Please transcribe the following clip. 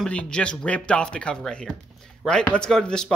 Somebody just ripped off the cover right here, right? Let's go to this